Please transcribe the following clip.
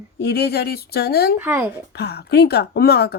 1의 자리 숫자는 8. 8. 그러니까 엄마가 아까